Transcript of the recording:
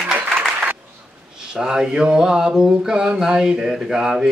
Saioa buka nahi det gabi.